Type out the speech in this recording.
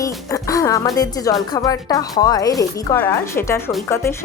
আমাদের যে জলখাবারটা হয় রেডি করা, সেটা সৈকতের।